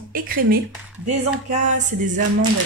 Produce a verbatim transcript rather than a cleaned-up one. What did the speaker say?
écrémée. Des encas, c'est des amandes.